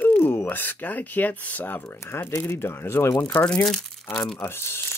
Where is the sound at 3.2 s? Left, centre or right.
Centre.